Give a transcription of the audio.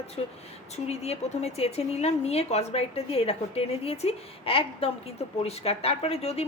ছুরি দিয়ে প্রথমে চেঁচে নিলাম, নিয়ে কসবাইটটা দিয়ে এই দেখো টেনে দিয়েছি, একদম কিন্তু পরিষ্কার। তারপরে যদি